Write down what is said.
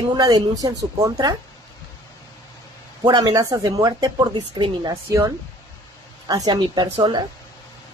Una denuncia en su contra por amenazas de muerte, por discriminación hacia mi persona.